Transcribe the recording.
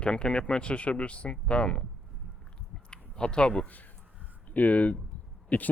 Kendi kendine yapmaya çalışabilirsin. Tamam mı? Hata bu.